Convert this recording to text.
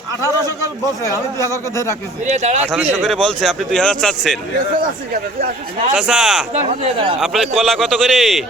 1800 করে বলছে, আমি 2000 করে ধরে রাখছি। 1800 করে বলছে, আপনি 2000 চাচ্ছেন। চাচা, আপনার কলা কত করে?